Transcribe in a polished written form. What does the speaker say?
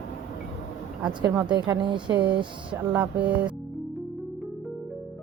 আজকের মতো এখানেই শেষ। আল্লাহ হাফেজ।